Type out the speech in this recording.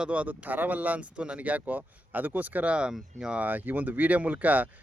ಅದು ತರವಲ್ಲ ಅನಿಸ್ತು ನನಗೆ ಯಾಕೋ. ಅದಕ್ಕೋಸ್ಕರ ಈ ಒಂದು ವಿಡಿಯೋ ಮೂಲಕ.